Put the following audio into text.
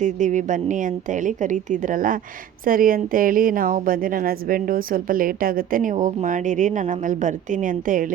ಇದ್ದೀವಿ ಬನ್ನಿ ಅಂತೇಳಿ ಕರೀತಿದ್ರಲ್ಲ, ಸರಿ ಅಂತೇಳಿ ನಾವು ಬಂದ್ವಿ. ನನ್ನ ಹಸ್ಬೆಂಡು ಸ್ವಲ್ಪ ಲೇಟ್ ಆಗುತ್ತೆ, ನೀವು ಹೋಗಿ ಮಾಡಿರಿ, ನಾನು ಆಮೇಲೆ ಬರ್ತೀನಿ ಅಂತ ಹೇಳಿ.